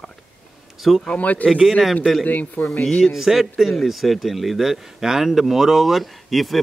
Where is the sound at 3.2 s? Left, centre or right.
Centre.